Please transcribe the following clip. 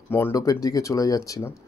মণ্ডপের দিকে চলে যাচ্ছিলাম।